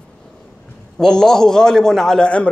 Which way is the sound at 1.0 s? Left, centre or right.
Centre.